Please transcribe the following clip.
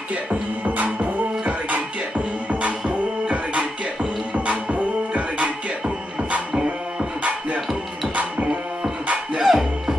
Get, gotta get, get, gotta get, get, gotta get, get. Now, now.